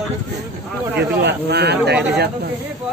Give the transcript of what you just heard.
ఎందుకు వస్తున్నా? తెగ తీసేస్తున్నా.